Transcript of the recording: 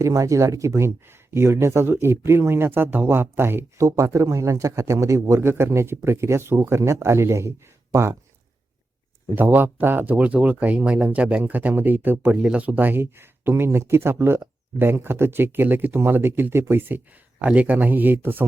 माझी लाडकी बहीण योजनेचा जो एप्रिल महिन्याचा 10वा हप्ता आहे तो पात्र महिलांच्या खात्यामध्ये वर्ग करण्याची प्रक्रिया सुरू करण्यात आलेली आहे. पहा, 10वा हप्ता जवळजवळ काही महिलांच्या बँक खात्यामध्ये इथं पडलेला सुद्धा आहे. तुम्ही नक्कीच आपलं बँक खातं चेक केलं की तुम्हाला देखील ते पैसे आले का नाही हे इथं.